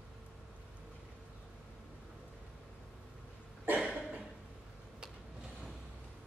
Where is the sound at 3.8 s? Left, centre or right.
Right.